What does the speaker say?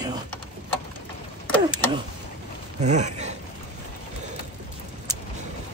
All right.